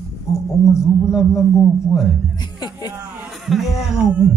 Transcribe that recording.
U nga zi u vulavula ngopfu wena. Miyela ku.